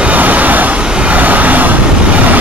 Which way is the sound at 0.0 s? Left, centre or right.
Right.